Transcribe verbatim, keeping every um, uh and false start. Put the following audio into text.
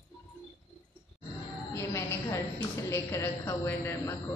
ये मैंने घर ही से लेकर रखा हुआ है डर्मा को।